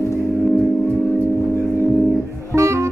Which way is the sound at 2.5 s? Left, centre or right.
Right.